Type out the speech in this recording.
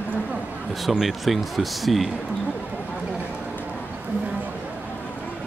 There's so many things to see.